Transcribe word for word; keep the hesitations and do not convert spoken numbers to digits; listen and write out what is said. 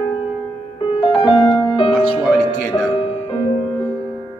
Más suave la izquierda.